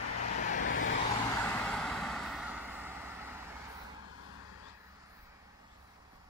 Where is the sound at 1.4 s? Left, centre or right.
Centre.